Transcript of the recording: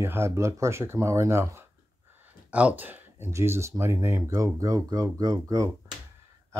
High blood pressure, come out right now. Out in Jesus' mighty name. Go, go, go, go, go.